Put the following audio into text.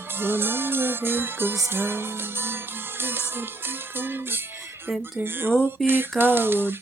Опікало.